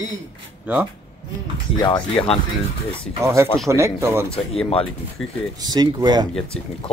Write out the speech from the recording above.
Ja? Ja, hier handelt es sich um das Waschbecken von unserer ehemaligen Küche, Sink where? Vom jetzigen Koch.